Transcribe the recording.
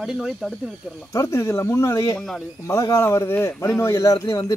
மடிநோயை தடுத்து நிறுத்திடலாம். தடுத்து நிறுத்திடலாம் முன்னாலேயே. மழை காலம் வருது, மடிநோய் எல்லா இடத்துலையும் வந்து.